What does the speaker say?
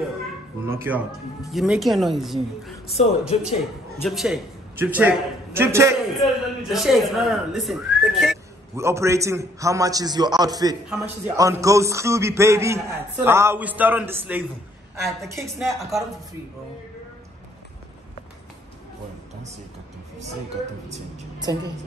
We'll knock you out. You're making a noise, you. So, drip check, drip check. Drip check, drip check. The shades, no, listen. The kick. We're operating. How much is your outfit? How much is your outfit? On Ghost Hlubi, baby. So like, we start on this label. Alright, the kicks now, I got them for free, bro. Boy, don't say you got them for free. Say you got them for 10K. 10K.